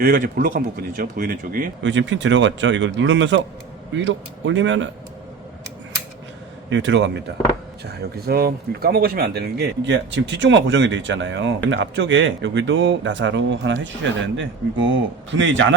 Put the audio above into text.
여기가 지금 볼록한 부분이죠. 보이는 쪽이. 여기 지금 핀 들어갔죠. 이걸 누르면서 위로 올리면은 여기 들어갑니다. 자, 여기서 까먹으시면 안 되는 게 이게 지금 뒤쪽만 고정이 돼 있잖아요. 때문에 앞쪽에 여기도 나사로 하나 해주셔야 되는데 이거 분해 이제 안